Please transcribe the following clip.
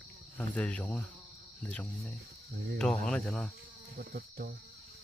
Ntxeev zoov, ntxeev zoov me. Rog heev na cov no.